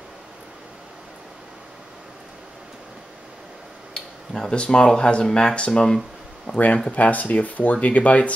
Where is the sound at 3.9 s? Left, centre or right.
Left.